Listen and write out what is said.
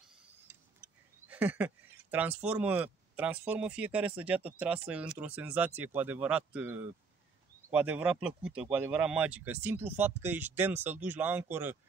Transformă fiecare săgeată trasă într-o senzație cu adevărat plăcută, cu adevărat magică. Simplu fapt că ești demn să-l duci la ancoră.